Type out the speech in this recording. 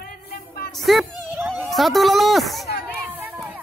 Sip. Satu lolos.